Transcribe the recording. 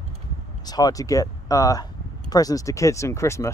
It's hard to get presents to kids on Christmas.